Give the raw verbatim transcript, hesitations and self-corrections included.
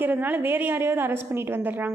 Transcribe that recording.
வேறு யாரையாவது அரெஸ்ட் பண்ணிட்டு வந்துடுறாங்க.